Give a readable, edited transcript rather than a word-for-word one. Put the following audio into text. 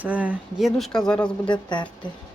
Це дідушка зараз буде терти.